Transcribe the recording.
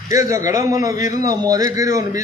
એ ઝઘડા મને વીરના મોરે કર્યો ને.